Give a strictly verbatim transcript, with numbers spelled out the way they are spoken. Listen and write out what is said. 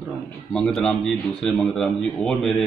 मंगत राम जी, दूसरे मंगत राम जी और मेरे।